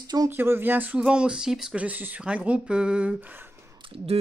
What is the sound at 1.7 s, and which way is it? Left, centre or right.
Speech, right.